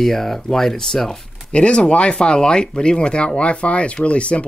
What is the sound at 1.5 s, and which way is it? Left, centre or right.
Speech, left.